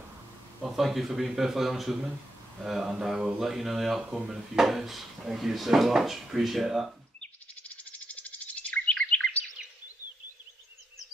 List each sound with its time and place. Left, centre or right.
0.7 s speech: centre
7.2 s bird: left